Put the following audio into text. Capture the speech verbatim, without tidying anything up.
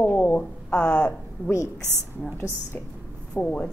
Four uh, weeks. I'll just skip forward.